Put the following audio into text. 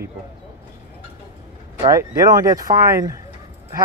People, right? They don't get fined.